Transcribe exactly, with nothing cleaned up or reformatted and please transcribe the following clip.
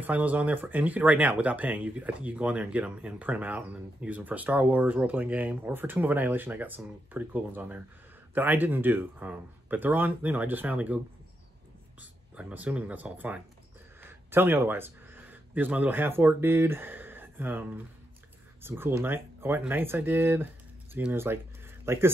Find those on there for, and you can right now without paying, you I think you can go on there and get them and print them out and then use them for a Star Wars role-playing game or for Tomb of Annihilation. I got some pretty cool ones on there that I didn't do, um, but they're on, you know, I just found they go, I'm assuming that's all fine. Tell me otherwise. Here's my little half-orc dude. Um, some cool night, white knights I did. See, and there's like, like this.